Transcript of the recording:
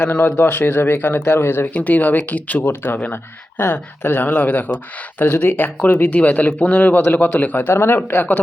9 10 হয়ে যাবে, এখানে 13 হয়ে যাবে, কিন্তু এইভাবে কিচ্ছু করতে হবে না। হ্যাঁ, তাহলে ঝামেলা হবে। দেখো, তাহলে যদি এক করে বৃদ্ধি পায় তাহলে 15-এর বদলে কত লেখা হয়? তার মানে এক কথা।